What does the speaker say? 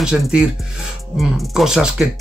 Sentir cosas que